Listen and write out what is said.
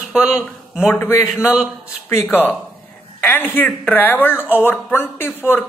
Motivational speaker, and he traveled over 24